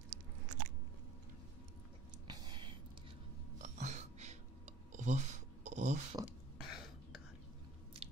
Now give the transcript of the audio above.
Woof, woof. God.